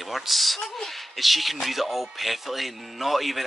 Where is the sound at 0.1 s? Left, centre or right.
Centre.